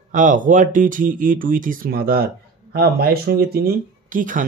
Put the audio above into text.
What did he eat with his mother? হ্যাঁ, মায়ের সঙ্গে তিনি কি খান?